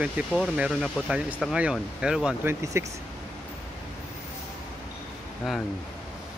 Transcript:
24, meron na po tayong stock ngayon. L1, 26. Yan.